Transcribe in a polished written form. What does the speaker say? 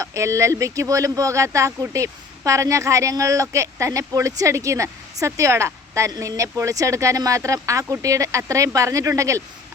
LLBക്ക് പോലും പോകാത്ത ആ കുട്ടി പറഞ്ഞ കാര്യങ്ങളിലൊക്കെ തന്നെ പൊളിച്ചടുക്കിന്ന്. സത്യമാടാ, നിന്നെ പൊളിച്ചെടുക്കാനും മാത്രം ആ കുട്ടിയുടെ അത്രയും പറഞ്ഞിട്ടുണ്ടെങ്കിൽ.